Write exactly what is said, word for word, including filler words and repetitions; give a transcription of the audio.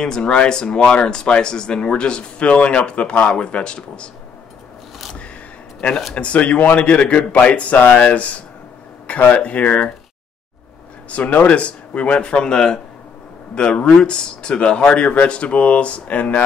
And rice and water and spices, then we're just filling up the pot with vegetables. And, and so you want to get a good bite size cut here. So notice we went from the, the roots to the heartier vegetables, and now